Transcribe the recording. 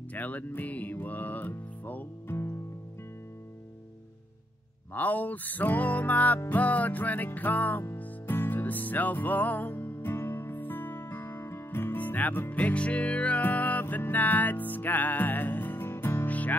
Telling me what for. My old soul might budge when it comes to the cell phone. Snap a picture of the night sky.